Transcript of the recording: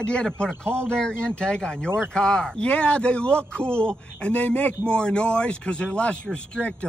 Idea to put a cold air intake on your car. Yeah, they look cool and they make more noise because they're less restrictive.